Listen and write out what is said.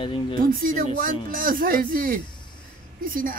ꯄꯨꯟꯁꯤꯗ 1 plus ꯍꯥꯏꯕꯁꯤ ꯁꯤꯅ꯫